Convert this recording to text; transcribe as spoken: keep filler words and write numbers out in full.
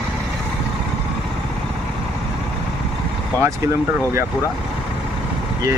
पाँच किलोमीटर हो गया पूरा ये।